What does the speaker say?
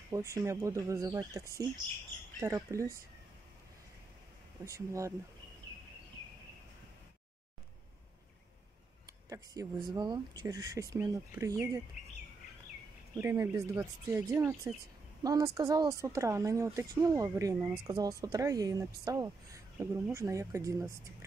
В общем, я буду вызывать такси. Тороплюсь. В общем, ладно. Такси вызвала. Через 6 минут приедет. Время без 20 одиннадцать. Но она сказала с утра. Она не уточнила время. Она сказала с утра. Я ей написала. Я говорю, можно я к 11 приеду?